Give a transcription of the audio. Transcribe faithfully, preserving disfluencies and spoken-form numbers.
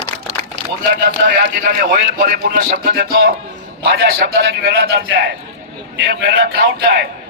उद्घाटनाचा या ठिकाणी होईल, परिपूर्ण शब्द देतो. माझ्या शब्दाला एक वेगळा दर्जा आहे, एक वेगळा काउंट आहे.